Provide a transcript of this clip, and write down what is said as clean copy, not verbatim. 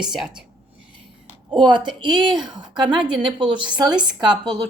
От, і в Канаді не вийшло, слизька.